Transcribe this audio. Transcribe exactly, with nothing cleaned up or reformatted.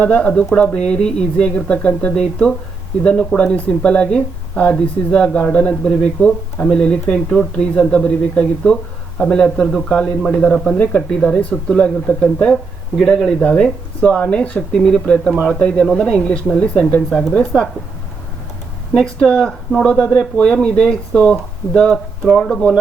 ಅದು ಕೂಡ ವೆರಿ ಈಸಿಯಾಗಿರ್ತಕ್ಕಂಥದ್ದೇ ಇತ್ತು. ಇದನ್ನು ಕೂಡ ನೀವು ಸಿಂಪಲ್ ಆಗಿ "This is a garden" ಅಂತ ಬರಿಬೇಕು. ಆಮೇಲೆ ಎಲಿಫೆಂಟು ಟ್ರೀಸ್ ಅಂತ ಬರಿಬೇಕಾಗಿತ್ತು. ಆಮೇಲೆ ಅದರದ್ದು ಕಾಲು ಏನು ಮಾಡಿದಾರಪ್ಪ ಅಂದರೆ ಕಟ್ಟಿದ್ದಾರೆ. ಸುತ್ತಲೂ ಆಗಿರ್ತಕ್ಕಂಥ ಗಿಡಗಳಿದ್ದಾವೆ. ಸೊ ಆನೆ ಶಕ್ತಿ ಮೀರಿ ಪ್ರಯತ್ನ ಮಾಡ್ತಾ ಇದೆ ಅನ್ನೋದನ್ನ ಇಂಗ್ಲೀಷ್ನಲ್ಲಿ ಸೆಂಟೆನ್ಸ್ ಆಗಿದ್ರೆ ಸಾಕು. ನೆಕ್ಸ್ಟ್ ನೋಡೋದಾದರೆ ಪೋಯಮ್ ಇದೆ. So the ಥ್ರಾನ್ಡ್.